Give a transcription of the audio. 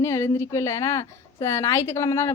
இன்னும் எழுந்திரிக்கவே இல்லை. ஏன்னா ஞாயிற்றுக்கிழமை தான்.